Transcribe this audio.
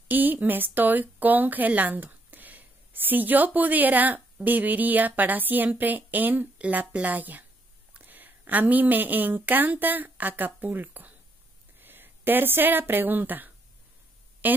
Y me estoy congelando. Si yo pudiera, viviría para siempre en la playa. A mí me encanta Acapulco. Tercera pregunta.